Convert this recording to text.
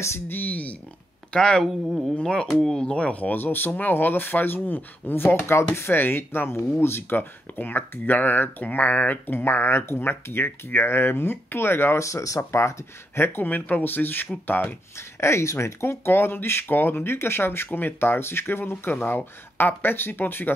De... Cara, o Noel Rosa, o Samuel Rosa faz um vocal diferente na música. Como é que é, como é, como é, como é que é que é. Muito legal essa parte. Recomendo para vocês escutarem. É isso, minha gente. Concordam, discordam, digam o que acharam nos comentários. Se inscrevam no canal, aperte o sininho para notificação.